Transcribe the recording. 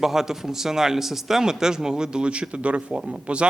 Багатофункціональні системи теж могли долучити до реформи. Бо